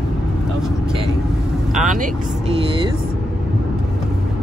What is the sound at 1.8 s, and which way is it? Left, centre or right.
Vehicle, right.